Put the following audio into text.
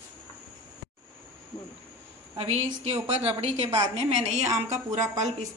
अभी इसके ऊपर रबड़ी के बाद में मैंने ये आम का पूरा पल्प इस